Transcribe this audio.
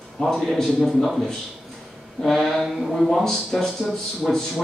Hardly any significant uplifts. And we once tested with